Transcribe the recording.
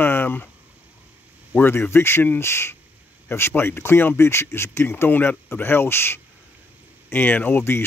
Time where the evictions have spiked. The Cleon bitch is getting thrown out of the house, and all of the